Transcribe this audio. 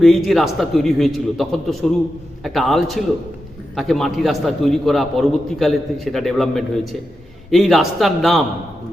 এই যে রাস্তা তৈরি হয়েছিল তখন তো সরু একটা আল ছিল, তাকে মাটি রাস্তা তৈরি করা, পরবর্তীকালে সেটা ডেভেলপমেন্ট হয়েছে। এই রাস্তার নাম।